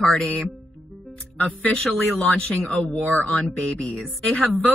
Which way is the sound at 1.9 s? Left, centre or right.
Centre.